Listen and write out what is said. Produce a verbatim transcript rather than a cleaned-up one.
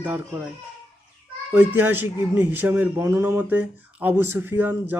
দাঁড় করায়। ঐতিহাসিক ইবনে হিশামের বর্ণনা মতে আবু সুফিয়ান।